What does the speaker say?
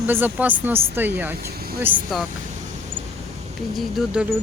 Безопасно стоять. Ось так. Підійду до людей.